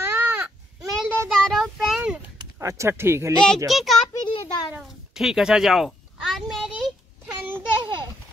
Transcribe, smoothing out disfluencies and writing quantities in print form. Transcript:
हाँ, मैं ले जा रहा हूँ पेन। अच्छा ठीक है, लेके जाओ। एक ही कॉपी ले जा रहा हूँ। ठीक है, अच्छा जाओ। और मेरी ठंडे है।